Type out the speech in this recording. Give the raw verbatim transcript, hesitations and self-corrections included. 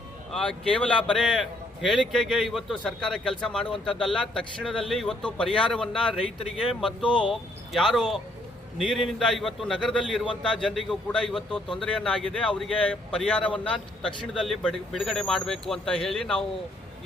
ಆ, ಕೇವಲ ಬರೇ ಹೇಳಿಕೆಗೆ ಇವತ್ತು ಸರ್ಕಾರ ಕೆಲಸ ಮಾಡುವಂಥದ್ದಲ್ಲ. ತಕ್ಷಣದಲ್ಲಿ ಇವತ್ತು ಪರಿಹಾರವನ್ನು ರೈತರಿಗೆ ಮತ್ತು ಯಾರು ನೀರಿನಿಂದ ಇವತ್ತು ನಗರದಲ್ಲಿ ಇರುವಂಥ ಜನರಿಗೂ ಕೂಡ ಇವತ್ತು ತೊಂದರೆಯನ್ನಾಗಿದೆ, ಅವರಿಗೆ ಪರಿಹಾರವನ್ನು ತಕ್ಷಣದಲ್ಲಿ ಬಡಿ ಬಿಡುಗಡೆ ಮಾಡಬೇಕು ಅಂತ ಹೇಳಿ ನಾವು.